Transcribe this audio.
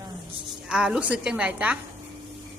รู้สึกจังไดจ๊ะ?